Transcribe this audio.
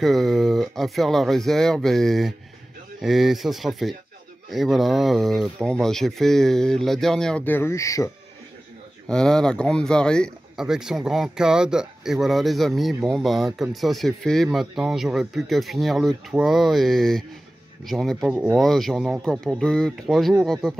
À faire la réserve et ça sera fait. Et voilà, bon bah j'ai fait la dernière des ruches. Voilà, la grande varée avec son grand cadre. Et voilà les amis, bon bah comme ça c'est fait. Maintenant j'aurais plus qu'à finir le toit et j'en ai pas. Ouais, j'en ai encore pour 2-3 jours à peu près.